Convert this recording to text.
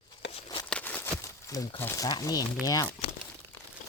เริ่มเข้ากะแนงแล้ว